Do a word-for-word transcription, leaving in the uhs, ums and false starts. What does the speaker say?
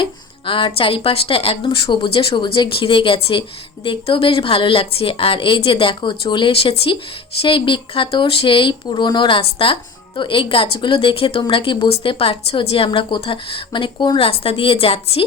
আর চারিপাশটা একদম সবুজে সবুজে ঘিরে গেছে, দেখতেও বেশ ভালো লাগছে। আর এই যে দেখো চলে এসেছি সেই বিখ্যাত সেই পুরনো রাস্তা। তো এই গাছগুলো দেখে তোমরা কি বুঝতে পারছো যে আমরা কোথা মানে কোন রাস্তা দিয়ে যাচ্ছি?